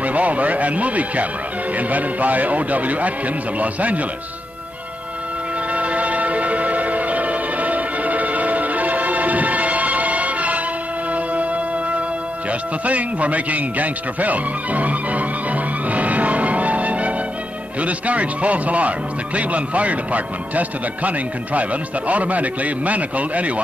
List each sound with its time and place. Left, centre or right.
0.0 s speech: right
5.7 s music: right
17.7 s speech: right